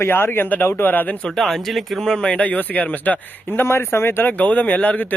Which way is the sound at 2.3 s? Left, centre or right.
Left.